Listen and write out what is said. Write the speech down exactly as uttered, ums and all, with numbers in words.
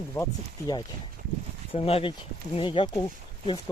двадцять п'ять. Це навіть не як у.